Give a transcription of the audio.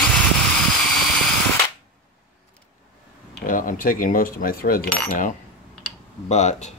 Well, I'm taking most of my threads out now, but